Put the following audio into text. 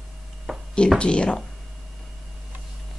il giro.